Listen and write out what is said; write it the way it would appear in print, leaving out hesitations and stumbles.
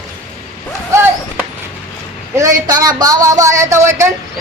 ઓય! એટલે ઈ તારા બા બાબા આયા તા હોય કન?